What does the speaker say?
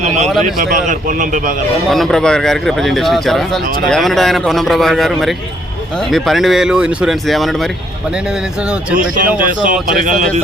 మంత్రి ప్రభాకర్, పొన్నం ప్రభాకర్. పొన్నం ప్రభాకర్ గారికి రిప్రజెంటేషన్ ఇచ్చారా? ఏమన్నాడు ఆయన పొన్నం ప్రభాకర్ గారు? మరి మీ 12,000 ఇన్సూరెన్స్ ఏమన్నాడు మరి? 12,000 ఇన్సూరెన్స్ చూస్తాం, చేస్తాం, పరిగణన.